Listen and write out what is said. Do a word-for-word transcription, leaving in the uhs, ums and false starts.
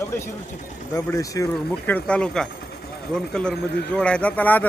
दबडे शिरूर, मुखेड तालुका. दोन कलर मध्ये जोड आहे. दाताला आदत.